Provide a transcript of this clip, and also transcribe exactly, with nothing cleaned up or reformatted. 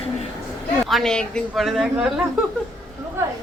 অনেকদিন পরে দেখা হলো।